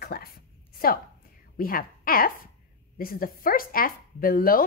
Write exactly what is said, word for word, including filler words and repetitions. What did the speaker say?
Clef. So we have F. This is the first F below.